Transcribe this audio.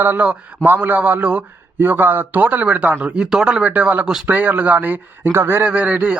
మామూలుగా వాళ్ళు ఈ యొక్క తోటలు పెడతా ఉంటారు. ఈ తోటలు పెట్టే వాళ్ళకు స్ప్రేయర్లు కానీ ఇంకా వేరే వేరే.